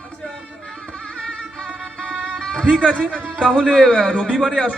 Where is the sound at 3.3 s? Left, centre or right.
Centre.